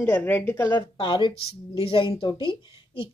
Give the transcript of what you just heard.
Red colour parrots design తోటి ఈ.